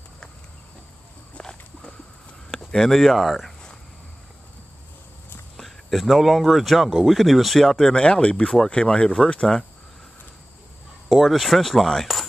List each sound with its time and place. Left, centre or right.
1.4 s walk: centre
2.7 s speech: centre
5.6 s speech: centre
7.7 s speech: centre
11.1 s speech: centre